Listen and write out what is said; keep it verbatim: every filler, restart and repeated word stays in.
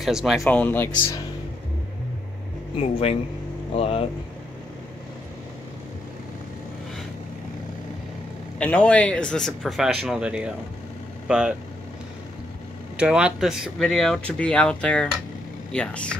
Because my phone likes moving a lot. In no way is this a professional video, but do I want this video to be out there? Yes.